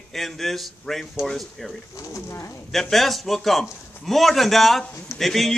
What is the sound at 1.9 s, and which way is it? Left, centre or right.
Speech, left.